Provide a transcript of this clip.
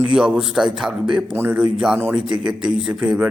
অবস্থায় থাকবে 15ই জানুয়ারি থেকে 23শে ফেব্রুয়ারি।